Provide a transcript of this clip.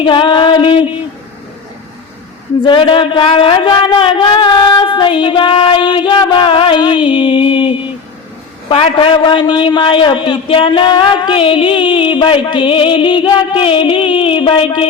निघाली. जड काळजान ग सईबाई ग बाई, पाठवणी माय पित्यान केली बाई, केली ग केली बाई.